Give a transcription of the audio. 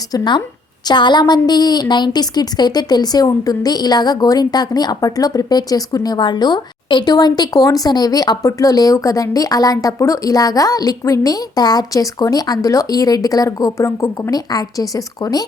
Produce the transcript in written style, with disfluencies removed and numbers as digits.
చేస్తున్నాం. చాలామంది 90s కిడ్స్కి అయితే తెలిసే ఉంటుంది, ఇలాగా గోరింటాకుని అప్పట్లో ప్రిపేర్ చేసుకునే వాళ్ళు. ఎటువంటి కోన్స్ అనేవి అప్పట్లో లేవు కదండి. అలాంటప్పుడు ఇలాగా లిక్విడ్ని తయారు చేసుకొని అందులో ఈ రెడ్ కలర్ గోపురం కుంకుమని యాడ్ చేసేసుకొని.